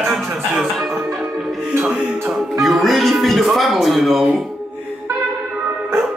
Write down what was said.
Entrances. You really feed the family, you know.